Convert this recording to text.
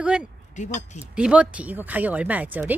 이건 리버티. 리버티. 이거 가격 얼마였죠, 우리?